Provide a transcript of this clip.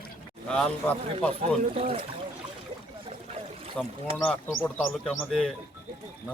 काल रात्रीपासून संपूर्ण अक्कलकोट तालुक्यामध्ये.